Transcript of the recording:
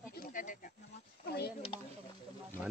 Saya memang penggemar.